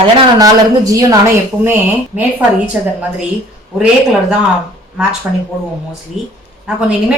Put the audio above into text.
கல்யாணம் ஆன நாள்ல இருந்து ஜியோ நானும் எப்பவுமே made for each other மாதிரி ஒரே கலர் தான் மேட்ச் பண்ணி போடுவோம் மோஸ்ட்லி. நான் கொஞ்சம் இனிமேல்.